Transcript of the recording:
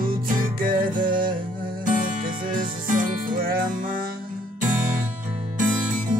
Together. This is a song for Emma.